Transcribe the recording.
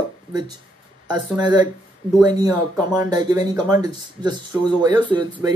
which as soon as I do any command, I give any command, it just shows over here. So it's very